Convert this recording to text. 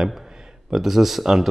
But this is under